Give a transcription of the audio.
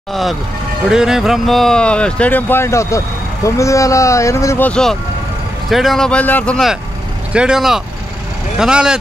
Good evening from stadium point. 9008 bus స్టేడియంలో బయలుదేరుతుంది. స్టేడియంలో తెనాలి.